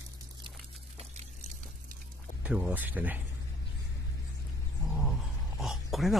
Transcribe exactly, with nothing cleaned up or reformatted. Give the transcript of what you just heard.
手を合わせてね。あ、あ、これだ。